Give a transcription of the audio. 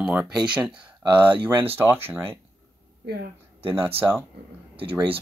More patient. You ran this to auction, right? Yeah. Did not sell? Did you raise